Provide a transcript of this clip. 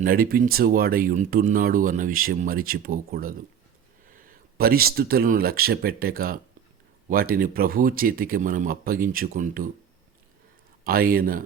నడిపించువాడై ఉంటున్నాడు అన్న విషయం మరిచిపోకూడదు. పరిస్థితులను లక్ష్య పెట్టక వాటిని ప్రభువు చేతికి మనం అప్పగించుకుంటూ ఆయన.